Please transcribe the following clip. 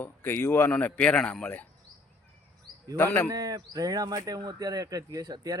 કે યુવાનોને પ્રેરણા મળે. યુવાનોને પ્રેરણા માટે હું અત્યારે એક જ કહીશ, અત્યારે.